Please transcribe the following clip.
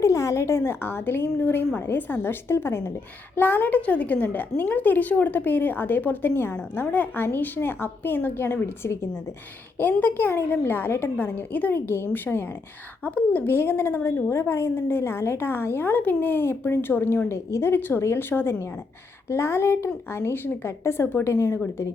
ലാലേട്ടൻ എന്ന് ആദിലയും നൂറയും വളരെ സന്തോഷത്തിൽ പറയുന്നുണ്ട്. ലാലേട്ടൻ ചോദിക്കുന്നുണ്ട്, നിങ്ങൾ തിരിച്ചു കൊടുത്ത പേര് അതേപോലെ തന്നെയാണോ? നമ്മുടെ അനീഷിനെ അപ്പി എന്നൊക്കെയാണ് വിളിച്ചിരിക്കുന്നത്. എന്തൊക്കെയാണെങ്കിലും ലാലേട്ടൻ പറഞ്ഞു ഇതൊരു ഗെയിം ഷോയാണ്. അപ്പം വേഗം തന്നെ നമ്മുടെ നൂറ പറയുന്നുണ്ട്, ലാലേട്ട അയാൾ പിന്നെ എപ്പോഴും ചൊറിഞ്ഞുകൊണ്ട് ഇതൊരു ചൊറിയൽ ഷോ തന്നെയാണ്. ലാലേട്ടൻ അനീഷിന് കട്ട സപ്പോർട്ട് തന്നെയാണ് കൊടുത്തിരിക്കുന്നത്.